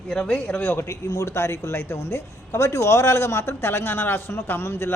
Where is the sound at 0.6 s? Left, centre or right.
Left.